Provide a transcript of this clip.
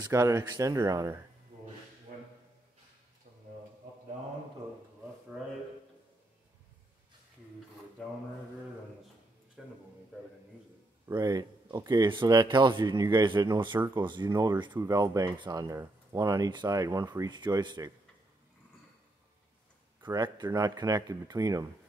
It's got an extender on her. Went from the up down to the left right to the downrigger, then the extendable, we probably didn't use it. Right. Okay, so that tells you, and you guys that know circles, you know there's two valve banks on there. One on each side, one for each joystick. Correct? They're not connected between them.